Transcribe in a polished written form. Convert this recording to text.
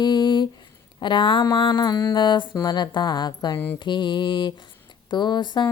रामानंद स्मरता कंठी तो.